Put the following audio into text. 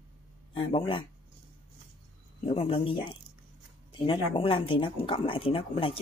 45. Nửa vòng lưng như vậy thì nó ra 45, thì nó cũng cộng lại thì nó cũng là.